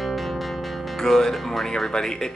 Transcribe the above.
Good morning, everybody. It